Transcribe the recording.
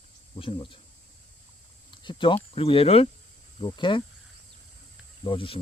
보시는 거죠. 쉽죠? 그리고 얘를 이렇게 넣어주시면.